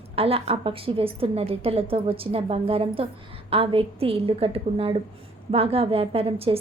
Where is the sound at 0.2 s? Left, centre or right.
Right.